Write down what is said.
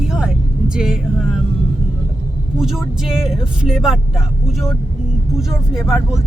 কি হয় যে পুজোর যে ফ্লেভারটা, পুজোর ফ্লেভার বলতে।